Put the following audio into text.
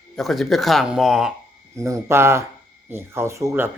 แล้วก็สิไปข้างหม้อนึ่งปลา นี่ข้าวสุกแล้ว